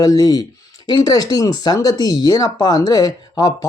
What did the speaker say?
ಅಲ್ಲಿ ಇಂಟ್ರೆಸ್ಟಿಂಗ್ ಸಂಗತಿ ಏನಪ್ಪ ಅಂದರೆ, ಆ.